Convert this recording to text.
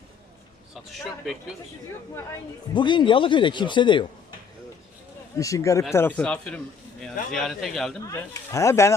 Satış yok, bekliyoruz. Bugün Yalıköy'de kimse de yok. İşin garip Ben tarafı. misafirim, yani ziyarete geldim de. Ha ben.